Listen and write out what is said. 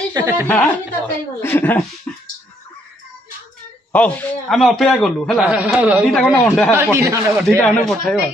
ହଉ, ଆମେ ଅପେକ୍ଷା କଲୁ ହେଲା। 2ଟା ଖଣ୍ଡେ ଅଣ୍ଡା, 2ଟା ଖଣ୍ଡେ ପଠେଇବ।